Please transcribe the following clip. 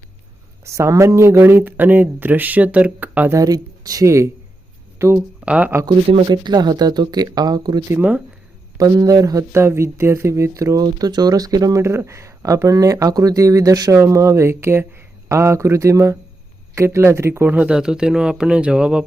સામાન્ય ગણિત અને દ્રશ્ય તર્ક આધારિત છે. તો આ આકૃતિમાં કેટલા હતા? તો કે આ આકૃતિમાં 15 હતા, વિદ્યાર્થી મિત્રો. તો ચોરસ કિલોમીટર આપણને આકૃતિ એવી દર્શાવવામાં આવે કે આ આકૃતિમાં કેટલા ત્રિકોણ હતા, તો તેનો આપણને જવાબ.